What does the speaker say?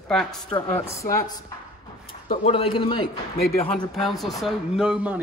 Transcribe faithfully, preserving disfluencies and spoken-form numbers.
Back uh, slats. But what are they gonna make? Maybe a hundred pounds or so? No money.